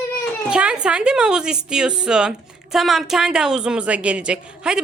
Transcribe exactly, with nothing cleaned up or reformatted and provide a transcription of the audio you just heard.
Ken, sen de mi havuz istiyorsun? Tamam, kendi havuzumuza gelecek. Hadi.